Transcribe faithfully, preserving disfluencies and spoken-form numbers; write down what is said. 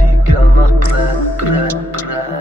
Digga, mach breit, breit, breit.